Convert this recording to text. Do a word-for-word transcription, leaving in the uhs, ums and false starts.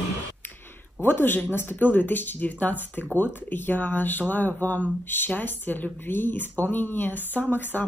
Вот уже наступил две тысячи девятнадцатый год. Я желаю вам счастья, любви, исполнения самых-самых